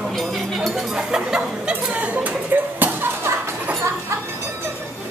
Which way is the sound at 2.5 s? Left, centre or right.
Right.